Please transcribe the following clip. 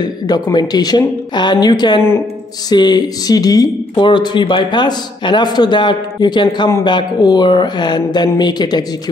Documentation, and you can say cd 403 bypass, and after that you can come back over and then make it execute.